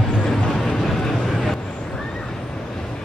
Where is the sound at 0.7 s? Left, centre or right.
Centre.